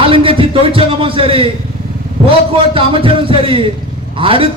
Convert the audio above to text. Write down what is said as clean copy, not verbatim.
ஆளுங்கட்சி தொழிற்சங்கமும் சரி, போக்குவரத்து அமைச்சரும் சரி, அடுத்த.